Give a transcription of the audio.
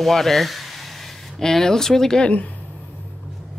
Water, and it looks really good.